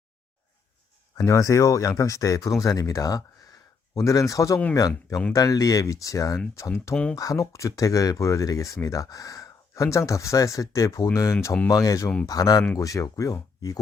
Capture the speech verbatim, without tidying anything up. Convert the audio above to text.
안녕하세요. 양평시대 부동산입니다. 오늘은 서종면 명달리에 위치한 전통 한옥주택을 보여드리겠습니다. 현장 답사했을 때 보는 전망에 좀 반한 곳이었고요. 이곳